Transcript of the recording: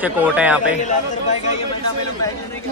Coat है यहाँ पे।